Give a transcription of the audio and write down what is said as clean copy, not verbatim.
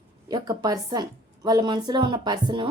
యొక్క పర్సన్, వాళ్ళ మనసులో ఉన్న పర్సన్.